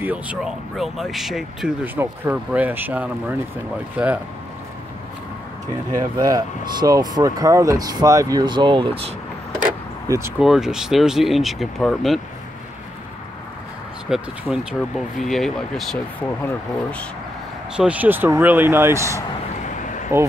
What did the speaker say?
Wheels are all in real nice shape too. There's no curb rash on them or anything like that. Can't have that. So for a car that's 5 years old, it's gorgeous. There's the engine compartment. It's got the twin turbo V8, like I said, 400 horse. So it's just a really nice